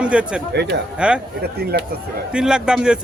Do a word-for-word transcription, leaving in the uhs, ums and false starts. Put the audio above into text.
দিয়েছেন? এইটা? হ্যাঁ। এটা তিন লাখ চাচ্ছি ভাই। তিন লাখ দাম দিয়েছেন।